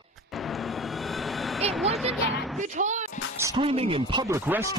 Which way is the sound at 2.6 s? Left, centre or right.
Right.